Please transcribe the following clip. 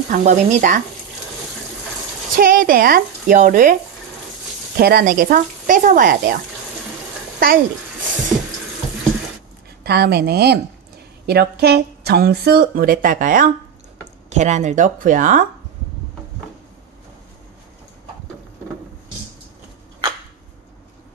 방법입니다. 최대한 열을 계란에게서 뺏어와야 돼요. 빨리. 다음에는 이렇게 정수물에다가요, 계란을 넣고요.